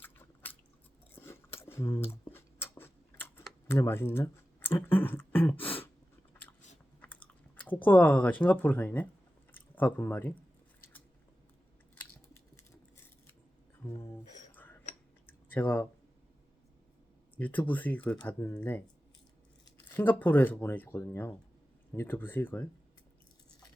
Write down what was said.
근데 맛있네. 코코아가 싱가포르산이네. 코코아 분말이. 제가 유튜브 수익을 받는데 싱가포르에서 보내주거든요. 유튜브 수익을.